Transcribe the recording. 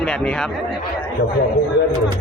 แบบนี้ครับ เจ้าพ่อภูเงิน